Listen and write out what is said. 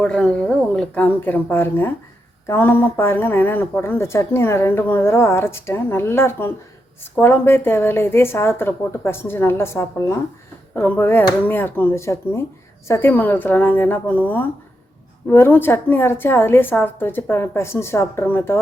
போடுறது உங்களுக்கு காமிக்கிறேன் பாருங்கள். கவனமாக பாருங்கள் நான் என்னென்ன போடுறேன். இந்த சட்னி நான் 2-3 தடவை அரைச்சிட்டேன். நல்லாயிருக்கும். குழம்பே தேவையில்லை, இதே சாதத்தில் போட்டு பிசைஞ்சு நல்லா சாப்பிட்லாம். ரொம்பவே அருமையாக இருக்கும் இந்த சட்னி. சத்தியமங்கலத்தில் நாங்கள் என்ன பண்ணுவோம், வெறும் சட்னி அரைச்சி அதிலே சாதத்தை வச்சு பிசைஞ்சு சாப்பிட்றோமே தவிர.